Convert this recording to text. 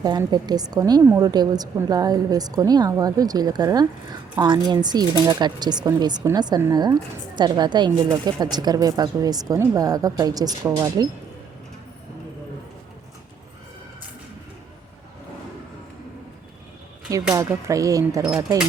Pan పెట్టేసుకొని 3 table స్పూన్ల oil వేసుకొని ఆవాలు, జీలకర్ర, ఆనియన్స్ ఈ విధంగా కట్ చేసుకొని వేసుకున్న సన్నగా. తర్వాత ఇందులోకి పచ్చికరివేపాకు వేసుకొని బాగా ఫ్రై చేసుకోవాలి. ఇవి బాగా ఫ్రై అయిన తర్వాత.